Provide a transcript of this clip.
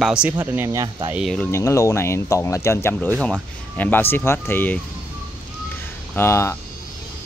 Bao ship hết anh em nha, tại những cái lô này toàn là trên 150 không à, em bao ship hết thì.